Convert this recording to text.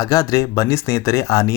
ಹಾಗಾದ್ರೆ ಬನ್ನಿ ಸ್ನೇಹಿತರೆ, ಆ ನಿಯಮ.